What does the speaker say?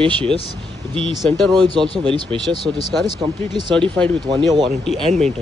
Spacious. The center row is also very spacious. So this car is completely certified with 1 year warranty and maintenance.